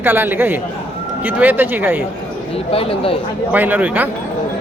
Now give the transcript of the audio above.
काल आणली का हे? किती वेळ त्याची काय? ही पहिल्यांदा आहे. पहिला रोई का?